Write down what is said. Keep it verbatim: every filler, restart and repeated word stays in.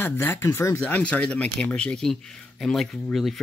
That confirms it. I'm sorry that my camera's shaking. I'm like really